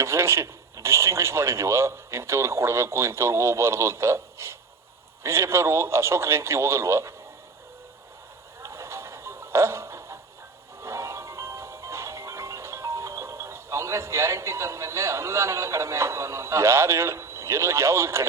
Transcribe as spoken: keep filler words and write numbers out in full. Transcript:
Differentiate distinguish ಮಾಡಿದೀವ, ಇಂಥವ್ರಿಗೆ ಕೊಡಬೇಕು, ಇಂಥವ್ರಿಗೆ ಹೋಗಬಾರ್ದು ಅಂತ? ಬಿಜೆಪಿ ಅವರು ಅಶೋಕ್ ಹೆಂಡತಿ ಹೋಗಲ್ವಾ? ಹ? ಕಾಂಗ್ರೆಸ್ ಗ್ಯಾರಂಟಿ ತಂದ್ಮೇಲೆ ಅನುದಾನಗಳು ಕಡಿಮೆ ಆಯ್ತು ಅನ್ನುವಂತ. ಯಾರು ಹೇಳ ಎಲ್ಲ ಯಾವ್ದು ಕಡಿಮೆ?